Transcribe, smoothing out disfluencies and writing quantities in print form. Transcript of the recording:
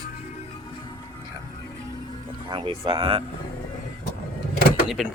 ครับ ทางไฟฟ้า นี่เป็น